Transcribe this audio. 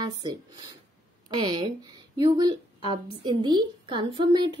Acid. And you will in the confirmatory